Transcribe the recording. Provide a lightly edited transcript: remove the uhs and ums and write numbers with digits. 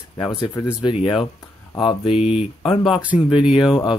That was it for this video of the unboxing video of